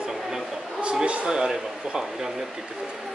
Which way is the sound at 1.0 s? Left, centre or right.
Right.